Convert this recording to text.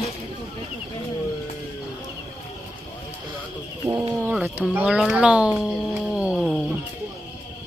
Ô, là thùng bò lo lo.